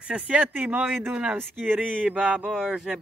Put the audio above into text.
Se sjetim ovih dunavskih riba, Bože.